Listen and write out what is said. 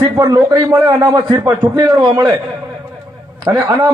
Seat પર નોકરી મળે, અનામત સીટ પર ચૂંટણી લડવા મળે અને અનામત.